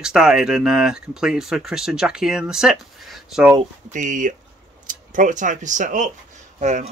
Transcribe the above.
Started and completed for Chris and Jackie in the SIP. So the prototype is set up.